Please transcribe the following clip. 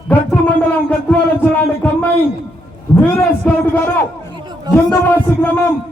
గట్టు మండలం గద్వాల జిల్లా కమ్మాయి వీరేష్ గౌడ్ గారు, జిందువాసి గ్రామం.